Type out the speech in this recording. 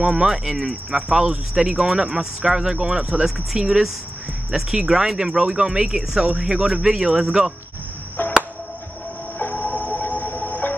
1 month, and my followers are steady going up, my subscribers are going up. So let's continue this. Let's keep grinding, bro. We gonna make it. So here go the video. Let's go.